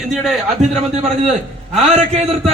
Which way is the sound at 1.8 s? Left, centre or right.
Right.